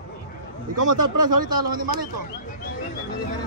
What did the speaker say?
¿Y cómo está el precio ahorita de los animalitos?